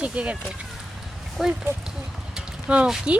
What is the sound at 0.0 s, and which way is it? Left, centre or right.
Speech, centre.